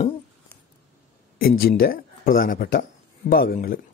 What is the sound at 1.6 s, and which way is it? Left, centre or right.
Speech, left.